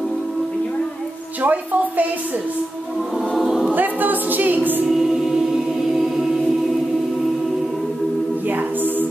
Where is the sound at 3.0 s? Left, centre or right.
Centre.